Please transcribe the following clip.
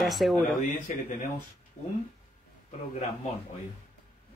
Seguro. A la audiencia que tenemos un programón hoy.